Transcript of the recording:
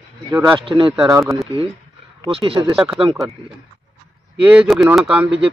जो राष्ट्रीय नेता राहुल गांधी की, उसकी सदस्यता खत्म कर दी है। ये जो घिनौना काम बीजेपी।